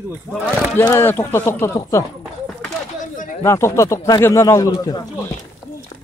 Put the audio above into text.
Я, тоқта, тоқта, тоқта. На, тоқта, тоқта, әке, мынаны алу керек екен.